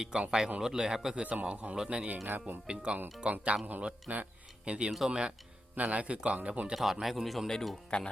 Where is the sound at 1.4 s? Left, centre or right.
Right.